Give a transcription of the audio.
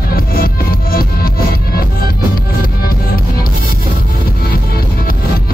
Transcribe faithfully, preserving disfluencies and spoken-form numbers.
(no speech)